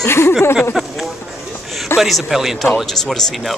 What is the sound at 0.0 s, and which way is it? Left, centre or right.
Speech, left.